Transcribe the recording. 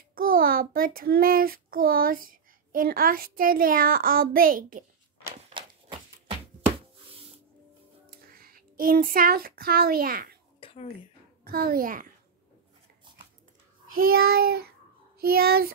School, but many schools in Australia are big. In South Korea. Korea. Here's